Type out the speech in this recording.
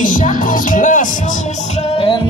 Blessed and